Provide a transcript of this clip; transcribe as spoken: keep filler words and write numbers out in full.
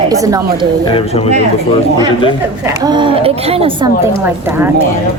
It's a normal day. And every time we've been before is Buddha Day? Uh, it kind of something like that.